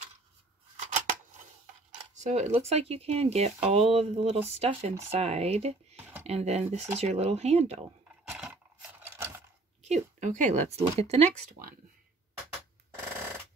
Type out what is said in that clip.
So it looks like you can get all of the little stuff inside, and then this is your little handle. Cute. Okay, let's look at the next one.